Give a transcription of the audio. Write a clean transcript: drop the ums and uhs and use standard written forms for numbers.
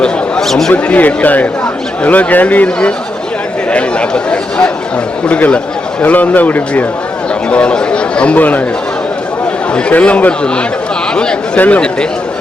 58,000. எவ்வளோ கேள்வி இருக்கு? 42. கொடுக்கல. எவ்வளோ வந்தால் கொடுப்பியா? 50,000. செல் நம்பர் சொல்லுங்க. Cell number.